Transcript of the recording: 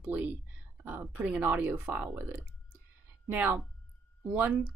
Putting an audio file with it. Now, one